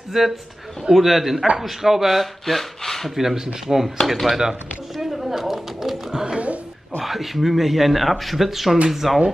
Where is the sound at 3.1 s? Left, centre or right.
Centre.